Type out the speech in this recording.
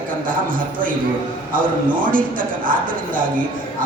ಮಹತ್ವ ಇದು. ಅವರು ನೋಡಿರ್ತಕ್ಕ ಆದ್ದರಿಂದಾಗಿ.